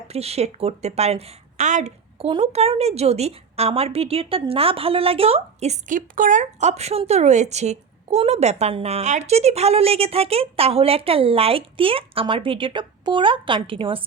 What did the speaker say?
Appreciate করতে পারেন। আর কোনো কারণে যদি আমার ভিডিওটা না ভালো লাগে, তো স্কিপ করার অপশন তো রয়েছে, কোনো ব্যাপার না। আর যদি ভালো লেগে থাকে তাহলে একটা লাইক দিয়ে আমার ভিডিওটা পুরো কন্টিনিউয়াস।